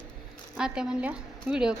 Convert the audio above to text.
आत्या म्हणल्या व्हिडिओ.